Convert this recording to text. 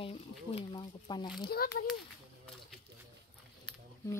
Punya mangko panari.